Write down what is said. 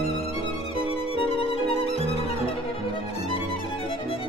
(no speech)